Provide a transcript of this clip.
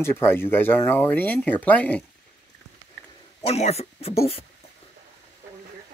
I'm surprised you guys aren't already in here playing. One more for Boof.